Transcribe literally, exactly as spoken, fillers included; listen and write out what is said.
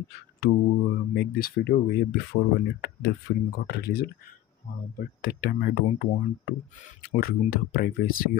to make this video way before when it the film got released, uh, but that time I don't want to ruin the privacy.